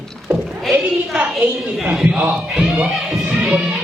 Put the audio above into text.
L입니까? A입니까? B, 아, B가 12번.